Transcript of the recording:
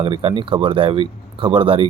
नागरिकांनी खबरदारी.